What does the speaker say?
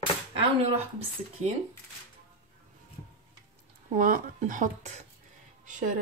عاوني روحك بالسكين ونحط.